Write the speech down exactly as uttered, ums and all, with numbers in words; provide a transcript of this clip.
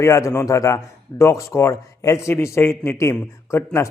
ફરિયાદ નોંધાતા dog squad, LCB સહિતની ટીમ ઘટના.